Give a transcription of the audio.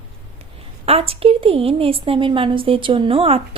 আজকের দিন এস নামের মানুষদের জন্য।